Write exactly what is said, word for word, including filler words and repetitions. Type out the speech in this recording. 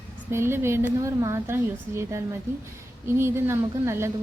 Smell വേണ്ടുന്നവർ മാത്രം use ചെയ്താൽ മതി. ഇനി ഇത് നമുക്ക് നല്ലതുപോലെ.